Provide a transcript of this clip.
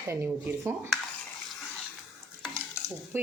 தண்ணி ஊற்றிருக்கோம். உப்பு.